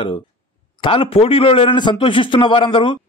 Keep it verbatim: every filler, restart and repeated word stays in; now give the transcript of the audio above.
తాను పోటీలో లేనని సంతోషిస్తున్న వారందరూ.